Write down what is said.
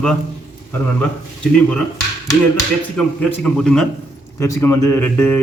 பாருங்க நண்பா, சில்லியும் போடுறேன். நீங்கள் இருக்க கேப்சிகம் போட்டுங்க. கேப்சிகம் வந்து ரெட்டு.